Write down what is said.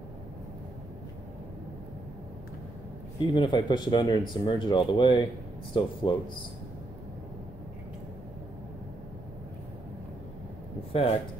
Even if I push it under and submerge it all the way, it still floats. In fact,